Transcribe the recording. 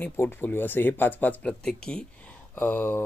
Portfolio असे हे पाच पाच प्रत्येकी.